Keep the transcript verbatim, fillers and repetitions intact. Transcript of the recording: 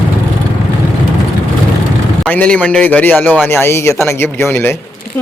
Finally मंडळी, घरी आलो आणि आई येताना गिफ्ट घेऊन इले.